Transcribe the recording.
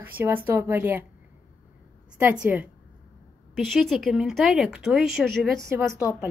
В Севастополе. Кстати, пишите комментарии, кто еще живет в Севастополе.